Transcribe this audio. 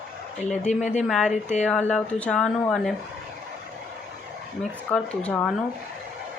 એટલે ધીમે ધીમે આ રીતે હલાવતું જવાનું અને મિક્સ કરતું જવાનું.